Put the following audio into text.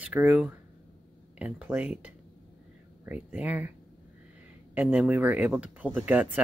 Screw and plate right there. And then we were able to pull the guts